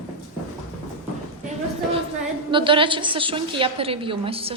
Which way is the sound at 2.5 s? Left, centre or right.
Centre.